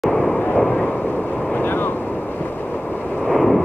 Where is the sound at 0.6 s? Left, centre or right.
Centre.